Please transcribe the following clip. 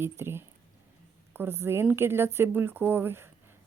Корзинки для цибулькових.